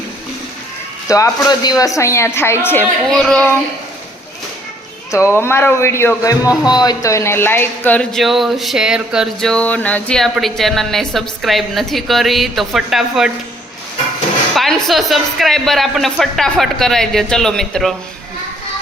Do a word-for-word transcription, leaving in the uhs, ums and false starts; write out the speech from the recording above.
તો આપણો દિવસ અહીંયા થાય છે પૂરો. તો અમારો વિડીયો ગમ્યો હોય તો એને લાઈક કરજો, શેર કરજો અને હજી આપણી ચેનલને સબસ્ક્રાઈબ નથી કરી તો ફટાફટ પાંચસો સબસ્ક્રાઈબર આપણને ફટાફટ કરાવી દો. ચલો મિત્રો.